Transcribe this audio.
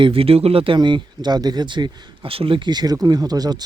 এই ভিডিওগুলোতে আমি যা দেখেছি আসলে কি সেরকমই হতে যাচ্ছে?